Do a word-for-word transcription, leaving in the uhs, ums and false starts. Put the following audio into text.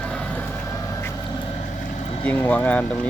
จริงๆหัวงานตรงนี้